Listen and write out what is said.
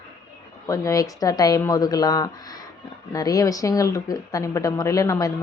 கொஞ்சம் extra time ஒதுக்கலாம். நிறைய விஷயங்கள் இருக்குது தனிப்பட்ட முறையில் நம்ம இந்த.